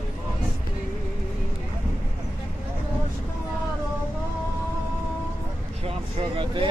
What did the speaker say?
Шам.